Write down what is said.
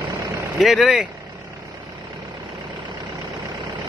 Dire, dire.